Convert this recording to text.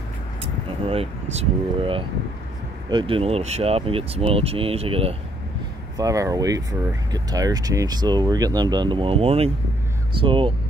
All right, so we're out doing a little shopping, getting some oil change. I got a 5-hour wait for get tires changed, so we're getting them done tomorrow morning. So.